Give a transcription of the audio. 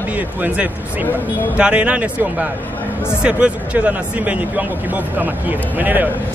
Tu wenzetu Simba tarehe 8 sio mbali. Sisi hatuwezi kucheza na Simba yenye kiwango kibovu kama kile, umeelewa?